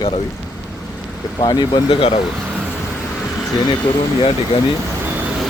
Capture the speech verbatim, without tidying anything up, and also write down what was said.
करावी, ते पाणी बंद करावं, जेणेकरून या ठिकाणी.